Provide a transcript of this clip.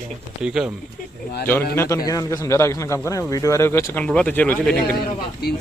ठीक है, जौन गिना तो गिना उनके समझा रहा किसने काम करें, वीडियो वायरल के चक्कर में तो जेल हो जेल लेकिन।